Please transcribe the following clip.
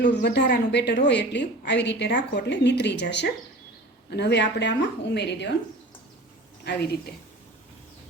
વધારાનું બેટર હોય એટલી આવી રીતે રાખો એટલે નીતરી જશે. અને હવે આપણે આમાં ઉમેરી દેવાનું આવી રીતે.